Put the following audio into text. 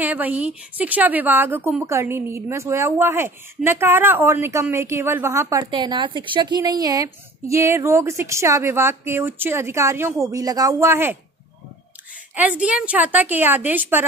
हैं, वहीं शिक्षा विभाग कुंभकर्णी नींद में सोया हुआ है। नकारा और निकम्मे केवल वहां पर तैनात शिक्षक ही नहीं है, ये रोग शिक्षा विभाग के उच्च अधिकारियों को भी लगा हुआ है। एसडीएम छाता के आदेश पर।